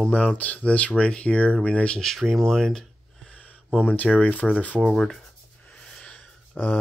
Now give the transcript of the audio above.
We'll mount this right here. It'll be nice and streamlined. Momentary further forward.